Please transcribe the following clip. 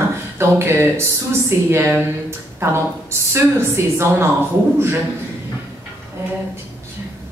Donc, sur ces zones en rouge,